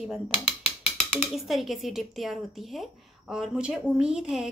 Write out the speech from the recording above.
बनता है। तो इस तरीके से डिप तैयार होती है और मुझे उम्मीद है।